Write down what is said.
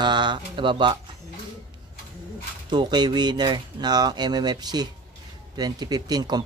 Baba. 2K winner ng MMFC 2015.